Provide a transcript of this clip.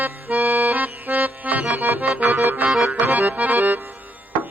(no speech)